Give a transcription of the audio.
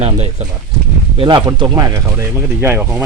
น้ำได้ตลอด เวลาฝนตกมากกับเขาได้มันก็จะย่อยออกของมัน